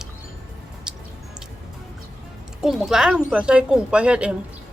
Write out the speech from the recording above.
กุ้งบักหลาย ปอยใส่กุ้ง ปอยเฮ็ดเอง